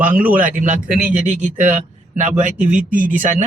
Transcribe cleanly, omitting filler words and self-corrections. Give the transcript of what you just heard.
Banglo lah di Melaka ni. Jadi kita nak buat aktiviti di sana.